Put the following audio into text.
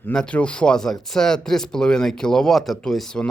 На трьох фазах це 3,5 кВт, тобто вона.